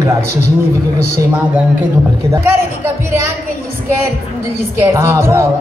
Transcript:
Ringrazio, significa che sei maga anche tu, perché da... Cercare di capire anche gli scherzi, i trucchi.